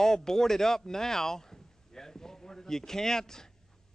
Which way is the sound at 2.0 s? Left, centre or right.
Centre.